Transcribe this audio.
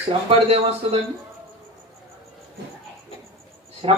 శ్రమ పడితే ఏమొస్తుందండి? శ్రమ.